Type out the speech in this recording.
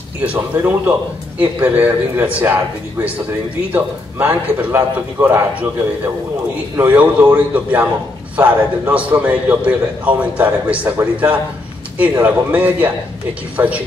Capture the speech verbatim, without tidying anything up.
Io sono venuto e per ringraziarvi di questo dell'invito, ma anche per l'atto di coraggio che avete avuto. Noi, noi autori dobbiamo fare del nostro meglio per aumentare questa qualità e nella commedia e chi fa cinema.